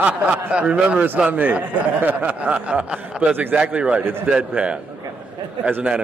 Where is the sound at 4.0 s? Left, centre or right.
Right.